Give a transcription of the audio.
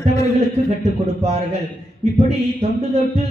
மற்றவர்களுக்கு கற்றுக் கொடுப்பார்கள். இப்படி தொண்டு தொட்டு.